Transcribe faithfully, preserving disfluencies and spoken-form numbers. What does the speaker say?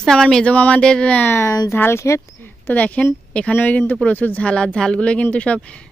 আমার মেজো মামাদের ঝাল ক্ষেত। তো দেখেন এখানেও কিন্তু প্রচুর ঝাল, আর ঝালগুলো কিন্তু সব।